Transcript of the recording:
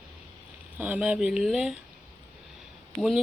아마빌레.